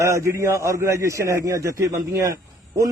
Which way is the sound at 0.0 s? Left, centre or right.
Right.